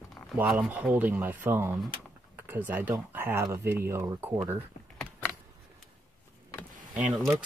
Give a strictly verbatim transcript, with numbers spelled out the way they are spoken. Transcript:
while I'm holding my phone because I don't have a video recorder. And it looks